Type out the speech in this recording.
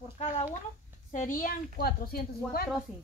Por cada uno serían 450.